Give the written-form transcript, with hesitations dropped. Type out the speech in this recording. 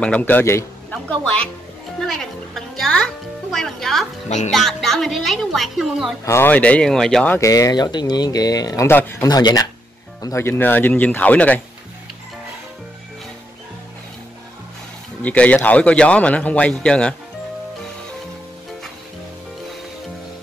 Bằng động cơ gì? Động cơ quạt. Nó bay bằng gió, nó quay bằng gió. Đợi mình đi lấy cái quạt nha mọi người. Thôi để ngoài gió kìa, gió tự nhiên kìa. Không thôi vậy nè. Không thôi Vinh thổi nó coi. Gì kỳ vậy, thổi có gió mà nó không quay gì hết trơn hả?